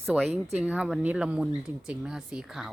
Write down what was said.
สวยจริงๆค่ะวันนี้ละมุนจริง ๆ นะคะ สีขาว